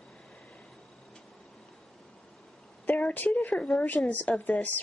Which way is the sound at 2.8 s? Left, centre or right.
Left.